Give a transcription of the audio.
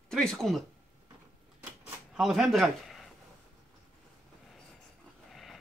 2 seconden. Haal hem eruit.